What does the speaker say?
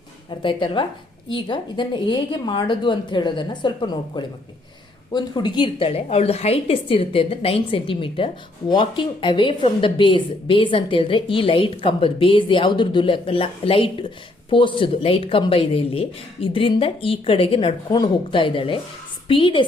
ಅರ್ಥ ಆಯ್ತಲ್ವಾ? ಈಗ ಇದನ್ನು ಹೇಗೆ ಮಾಡೋದು ಅಂತ ಹೇಳೋದನ್ನು ಸ್ವಲ್ಪ ನೋಡ್ಕೊಳ್ಳಿ ಮಕ್ಕಳು. ಒಂದು ಹುಡುಗಿ ಇರ್ತಾಳೆ. ಅವಳದು ಹೈಟ್ ಎಷ್ಟಿರುತ್ತೆ ಅಂದರೆ 9 centimeter. Walking away from the base. Base ಅಂತ ಹೇಳಿದ್ರೆ ಈ ಲೈಟ್ ಕಂಬದ ಬೇಸ್. ಯಾವುದ್ರದ್ದು? ಲೈಟ್ ಪೋಸ್ಟ್ದು ಲೈಟ್ ಕಂಬ ಇದೆ ಇಲ್ಲಿ. ಇದರಿಂದ ಈ ಕಡೆಗೆ ನಡ್ಕೊಂಡು ಹೋಗ್ತಾ ಇದ್ದಾಳೆ. ಸ್ಪೀಡ್.